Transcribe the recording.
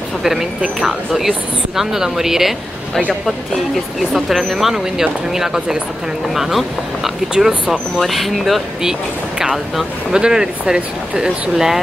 Fa veramente caldo, io sto sudando da morire, ho i cappotti che li sto tenendo in mano, quindi ho 3000 cose che sto tenendo in mano, ma vi giuro sto morendo di caldo. Non vedo l'ora di stare sull'aereo.